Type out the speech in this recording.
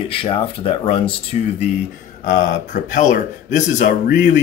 Shaft that runs to the propeller. This is a really